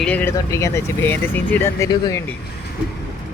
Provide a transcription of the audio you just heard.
Video ഒക്കെ എടുത്തോണ്ടിരിക്കാന്ന് വെച്ച് behind the scenes ഇടാൻ എന്തെങ്കിലുമൊക്കെ വേണ്ടി.